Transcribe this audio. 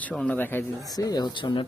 ওড়না দেখাই দিতেছি, এ হচ্ছে ওড়নাটা।